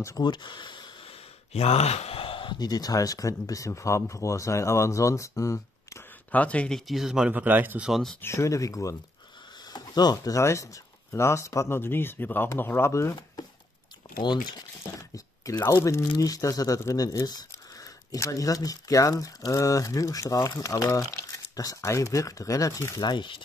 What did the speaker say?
Gut. Ja, die Details könnten ein bisschen farbenfroher sein, aber ansonsten tatsächlich dieses Mal im Vergleich zu sonst schöne Figuren. So, das heißt, last but not least, wir brauchen noch Rubble. Und ich glaube nicht, dass er da drinnen ist. Ich meine, ich lasse mich gern Lügen strafen, aber das Ei wirkt relativ leicht.